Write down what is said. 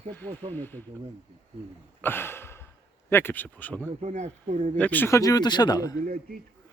Przepłoszone te gołębie, kurwa. Jakie przepłoszone? Przepłoszone jak skurwysyn. Jak przychodziły, to siadały. Wylecieć.